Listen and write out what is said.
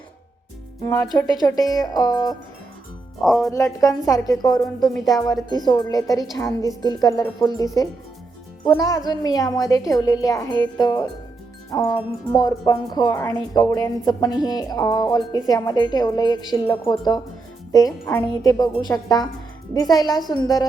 छोटे छोटे लटकनसारखे करून तुम्ही त्यावरती सोडले तरी छान दिसतील, कलरफुल दिसेल. पुन्हा अजून मी यामध्ये ठेवलेले आहेत मोरपंख आणि कवड्यांचं पण हे वॉलपीस यामध्ये ठेवलं, एक शिल्लक होतं ते. आणि ते बघू शकता दिसायला सुंदर.